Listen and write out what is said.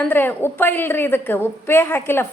ಅಂದರೆ ಉಪ್ಪ ಇಲ್ರಿ ಇದಕ್ಕೆ, ಉಪ್ಪೇ ಹಾಕಿಲ್ಲ.